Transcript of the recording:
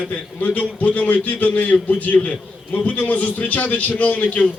Ми будемо йти до неї в будівлі. Ми будемо зустрічати чиновників.